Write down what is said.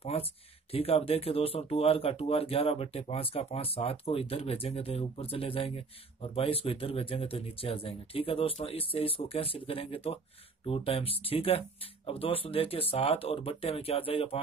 5। ठीक है, अब देखिए दोस्तों 2r का 2r 11 बट्टे 5 का 5, 7 को इधर भेजेंगे तो ऊपर चले जाएंगे और 22 को इधर भेजेंगे तो नीचे आ जाएंगे। ठीक है दोस्तों, इससे इसको कैंसिल करेंगे तो 2 टाइम्स। ठीक है, अब दोस्तों देखिए 7 और बट्टे में क्या आ जाएगा 5।